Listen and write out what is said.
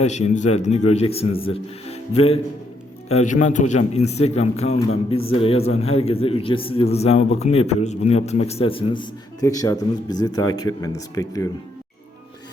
Her şeyin düzeldiğini göreceksinizdir. Ve Ercüment Hocam Instagram kanalından bizlere yazan herkese ücretsiz yıldızname bakımı yapıyoruz. Bunu yaptırmak isterseniz tek şartımız bizi takip etmeniz. Bekliyorum.